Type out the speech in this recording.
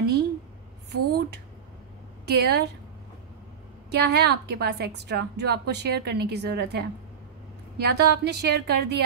Money, food, care, क्या है आपके पास एक्स्ट्रा जो आपको शेयर करने की ज़रूरत है? या तो आपने शेयर कर दिया।